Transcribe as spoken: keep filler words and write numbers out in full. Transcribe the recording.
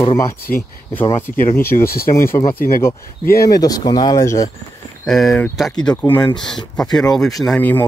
Informacji, informacji kierowniczych do systemu informacyjnego. Wiemy doskonale, że taki dokument papierowy przynajmniej.